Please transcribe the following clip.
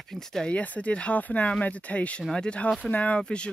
Today, yes, I did half an hour meditation. I did half an hour visual.